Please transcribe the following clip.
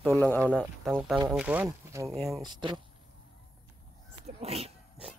Tulang aw na tangtang ang kuan, ang iyang straw.